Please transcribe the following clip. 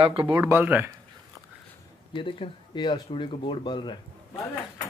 आपका बोर्ड बल रहा है, ये देखें AR studio का बोर्ड बल रहा है।